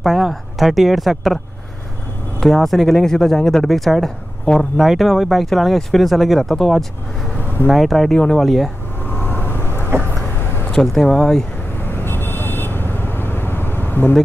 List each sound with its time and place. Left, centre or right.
0.0 s speech: centre
2.4 s speech: centre
9.0 s vehicle: left
9.8 s a sound: right
10.7 s speech: centre
11.9 s vehicle: left